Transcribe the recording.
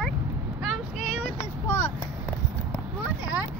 I'm skating with this puck. Come on, Dad.